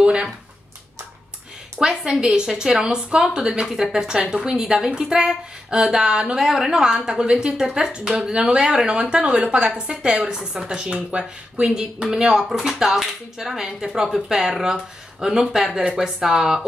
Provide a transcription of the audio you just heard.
Questa invece c'era uno sconto del 23%, quindi da 9,90 € col 23%, da 9,99 € l'ho pagata 7,65 €, quindi ne ho approfittato sinceramente proprio per non perdere questa.